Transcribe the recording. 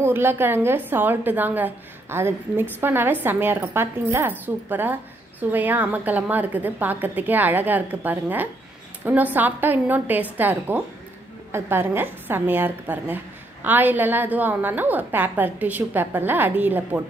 உருளைக்கிழங்கு சால்ட்டு தாங்க, அது மிக்ஸ் பண்ணாவே செம்மையாக இருக்கும். பார்த்தீங்களா, சூப்பராக சுவையாக அமக்கலமாக இருக்குது, பார்க்கறதுக்கே அழகாக இருக்குது பாருங்கள். இன்னும் சாப்பிட்டா இன்னும் டேஸ்ட்டாக இருக்கும். அது பாருங்கள், செம்மையாக இருக்குது பாருங்கள். ஆயிலெல்லாம் எதுவும் ஆகணும்னா ஒரு பேப்பர், டிஷ்யூ பேப்பரில் அடியில் போட்டு.